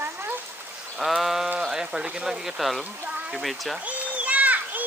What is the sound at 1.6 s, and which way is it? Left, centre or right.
Speech, centre.